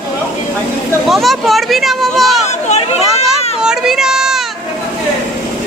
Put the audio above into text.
মামা পড়বি না, মামা মামা পড়বি না।